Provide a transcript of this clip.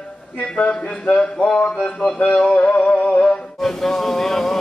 Υπεπιστευόντες τω Θεό.